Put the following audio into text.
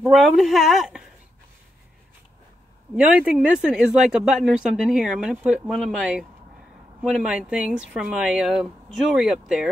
Brown hat. The only thing missing is like a button or something here. I'm going to put one of my things from my jewelry up there.